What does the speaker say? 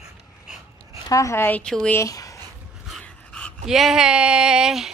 Hi, Chewy. Yay!